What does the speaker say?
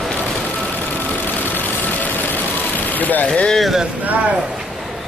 Look at that hair, that style.